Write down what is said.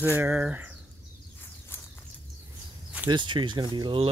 There. This tree is going to be